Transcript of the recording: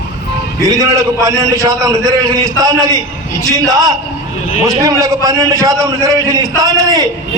గిరిజనులకు 12% రిజర్వేషన్ ఇస్తా అన్నది, ఇచ్చిందా? ముస్లింలకు 12% రిజర్వేషన్ ఇస్తా అన్నది.